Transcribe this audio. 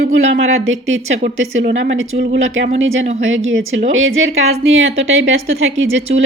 চুলগুলো আমার আর দেখতে ইচ্ছা করতেছিল না, মানে চুলগুলো কেমনই যেন হয়ে গিয়েছিল। পেজের কাজ নিয়ে এতটাই ব্যস্ত থাকি যে চুল।